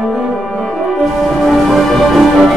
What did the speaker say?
(no speech)